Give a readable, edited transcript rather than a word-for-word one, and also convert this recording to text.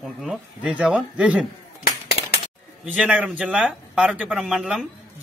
జై జవాన్, జై హింద్. విజయనగరం జిల్లా పార్వతీపురం మండలం.